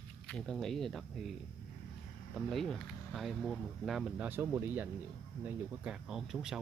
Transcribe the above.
Nhưng ta nghĩ là đất thì tâm lý mà ai mua, Việt Nam mình đa số mua để dành nhiều, nên dù có kẹt họ không xuống sâu.